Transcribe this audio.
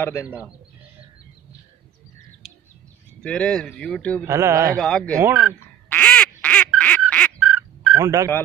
دیندا۔ تیرے یوٹیوب تے لائے گا اگ۔ ہن ڈاکٹر۔